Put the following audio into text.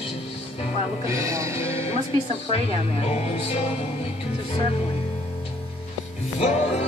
Wow, look at them all. There must be some prey down there. They're circling.